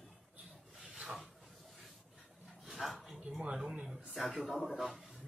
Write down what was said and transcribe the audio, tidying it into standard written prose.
啊？ 你莫弄呢。 小Q到没个到？